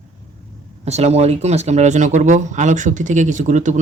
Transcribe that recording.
আসসালামু আলাইকুম। আজকে আমরা আলোচনা করব আলোক শক্তি থেকে কিছু গুরুত্বপূর্ণ।